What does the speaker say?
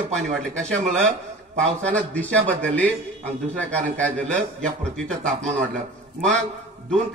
पाणी वाढले. कशामुळं? पावसानं दिशा बदलली. आणि दुसरं कारण काय झालं? या पृथ्वीचं तापमान वाढलं. मग दोन.